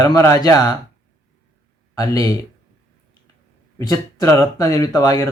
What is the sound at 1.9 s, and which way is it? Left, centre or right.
Speech, centre.